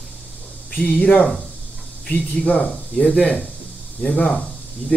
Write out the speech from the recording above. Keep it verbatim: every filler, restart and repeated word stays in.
비이랑 비디가 얘 대 얘가 이 대.